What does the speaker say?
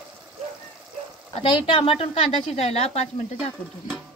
आता हे टमाटो कांदा शिजायला 5 मिनिटं झाकून ठेवते.